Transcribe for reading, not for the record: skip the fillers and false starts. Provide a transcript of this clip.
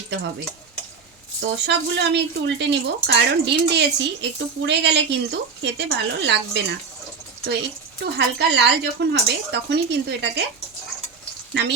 দিতে হবে। তো সবগুলো আমি একটু উল্টে নিব, কারণ ডিম দিয়েছি, একটু পুড়ে গেলে কিন্তু খেতে ভালো লাগবে না। তো একটু হালকা লাল যখন হবে তখনই কিন্তু এটাকে নামিয়ে।